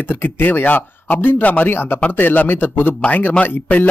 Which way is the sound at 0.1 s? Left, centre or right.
Left.